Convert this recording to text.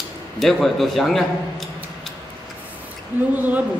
那块多香啊！有这个不。